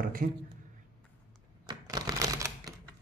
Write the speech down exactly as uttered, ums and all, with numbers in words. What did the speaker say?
रखें।